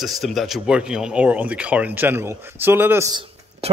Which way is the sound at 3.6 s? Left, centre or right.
Right.